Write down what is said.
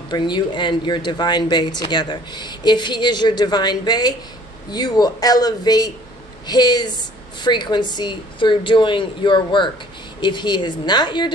Bring you and your divine bae together. If he is your divine bae, you will elevate his frequency through doing your work. If he is not your